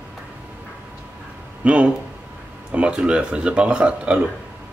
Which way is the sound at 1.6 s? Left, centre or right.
Centre.